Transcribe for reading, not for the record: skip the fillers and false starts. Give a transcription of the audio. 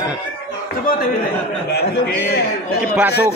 Iki bakso.